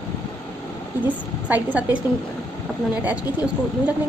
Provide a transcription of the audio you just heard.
कि जिस साइड के साथ पेस्टिंग अपनों ने अटैच की थी उसको यूँ रख लेंगे।